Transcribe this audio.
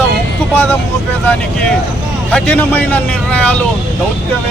ఉక్కుపాదం మోపేదానికి కఠినమైన నిర్ణయాలు దౌత్య.